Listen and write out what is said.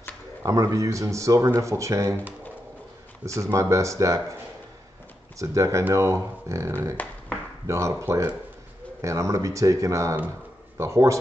I'm going to be using Silver Niffle Chang. This is my best deck. It's a deck I know and I know how to play it. And I'm going to be taking on the Horse.